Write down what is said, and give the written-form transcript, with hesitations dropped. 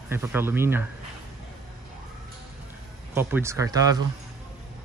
Aí papel alumínio. Copo descartável.